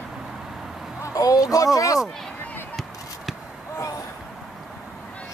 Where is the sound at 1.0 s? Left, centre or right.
Left.